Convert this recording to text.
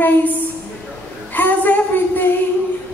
Race has everything.